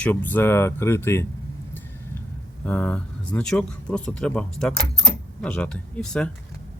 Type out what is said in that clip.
Щоб закрити значок, просто треба ось так нажати. І все.